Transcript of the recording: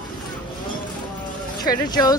Trader Joe's.